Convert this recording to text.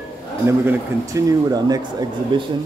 And then we're going to continue with our next exhibition.